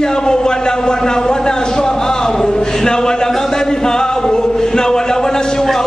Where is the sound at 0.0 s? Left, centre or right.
Centre.